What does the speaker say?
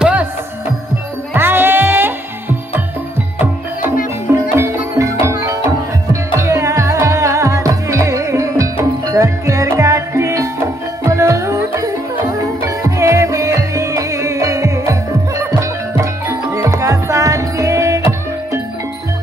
Bos. Ae. Sekir gading melulu miri. Kasanding.